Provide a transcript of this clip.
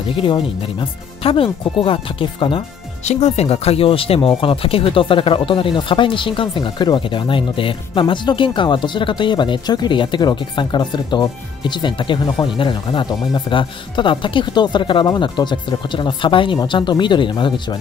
できるようになります。多分ここが武生かな。新幹線が開業しても、この武生とそれからお隣の鯖江に新幹線が来るわけではないので、まあ街の玄関はどちらかといえばね、長距離やってくるお客さんからすると、越前武生の方になるのかなと思いますが、ただ武生とそれから間もなく到着するこちらの鯖江にもちゃんと緑の窓口は